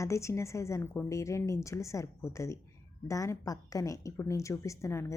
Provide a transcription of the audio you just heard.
అదే చిన్న సైజ్ అనుకోండి 2 ఇంచులు సరిపోతుంది. దాని పక్కనే ఇప్పుడు నేను చూపిస్తున్నాను కదా.